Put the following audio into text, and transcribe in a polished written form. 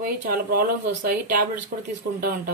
చాలా ప్రాబ్లమ్స్ వస్తాయి, టాబ్లెట్స్ కూడా తీసుకుంటూ ఉంటాం.